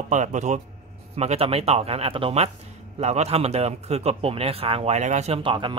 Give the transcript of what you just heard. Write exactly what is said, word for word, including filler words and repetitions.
เปิดบลูทูธ มันก็จะไม่ต่อกันอัตโนมัติ เราก็ทำเหมือนเดิมคือกดปุ่มนี้ค้างไว้แล้วก็เชื่อมต่อกัน